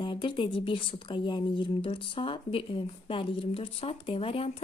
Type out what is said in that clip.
Dediyi bir sutka, yəni 24 saat, bəli, 24 saat D variantı.